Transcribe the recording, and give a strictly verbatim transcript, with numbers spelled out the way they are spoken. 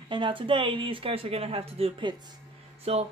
And now today, these guys are gonna have to do pits. So